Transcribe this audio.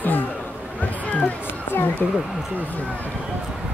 うん。持ってくる。そうそう。